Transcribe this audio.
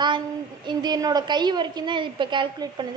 நான் இந்த என்னோடய கை வரைக்கும் தான் இப்போ கால்குலேட் பண்ணுது.